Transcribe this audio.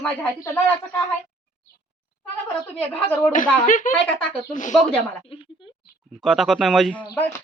माझ्या आहे तिथं नळाचं काय आहे? चला बरं, तुम्ही एक घागर ओढून दावा. आहे का ताकद तुमची? बघू द्या मला. का ताकद नाही माझी? हं, बघ.